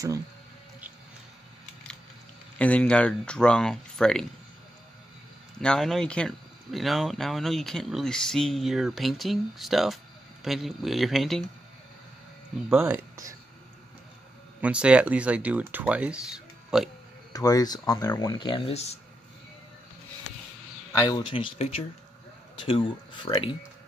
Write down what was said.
And then you got to draw Freddy. Now I know you can't, you know, now I know you can't really see your painting stuff, your painting, but once they at least like do it twice, like twice on their one canvas, I will change the picture to Freddy.